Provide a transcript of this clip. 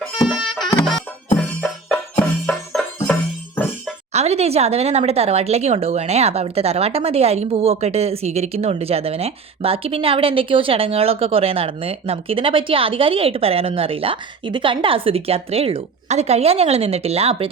അവരിതേ ജാതവനെ നമ്മുടെ തറവാട്ടിലേക്ക് കൊണ്ടുപോവുകയാണേ. അപ്പോൾ അവിടുത്തെ തറവാട്ടം മതിയായിരിക്കും പൂവൊക്കെ ഇട്ട് സ്വീകരിക്കുന്നുണ്ട് ജാതവനെ. ബാക്കി പിന്നെ അവിടെ എന്തൊക്കെയോ ചടങ്ങുകളൊക്കെ കുറേ നടന്ന്. നമുക്കിതിനെ പറ്റി ആധികാരികമായിട്ട് പറയാനൊന്നും അറിയില്ല, ഇത് കണ്ട് ആസ്വദിക്കുക അത്രേ ഉള്ളൂ. അത് കഴിയാൻ ഞങ്ങൾ നിന്നിട്ടില്ല.